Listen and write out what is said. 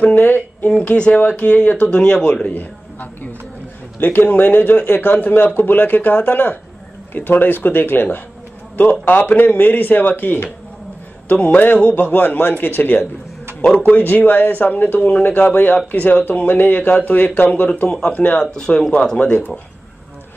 आपने इनकी सेवा की है, ये तो दुनिया बोल रही है, लेकिन मैंने जो एकांत में आपको बुला के कहा था ना कि थोड़ा इसको देख लेना, तो आपने मेरी सेवा की है, तो मैं हूँ भगवान मान के चलिए अभी। और कोई जीव आया है सामने तो उन्होंने कहा भाई आपकी सेवा, तो मैंने ये कहा तो एक काम करो, तुम अपने स्वयं को आत्मा देखो।